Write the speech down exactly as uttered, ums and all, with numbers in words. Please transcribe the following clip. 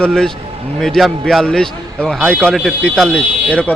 চল্লিশ, মিডিয়াম বিয়াল্লিশ এবং হাই কোয়ালিটির তেতাল্লিশ এরকম।